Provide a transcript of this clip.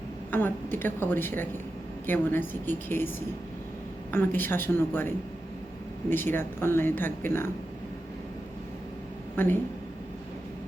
আমার প্রতিটা খবরই সে রাখে, কেমন আছি, কী খেয়েছি, আমাকে শাসনও করে, বেশি রাত অনলাইনে থাকবে না, মানে।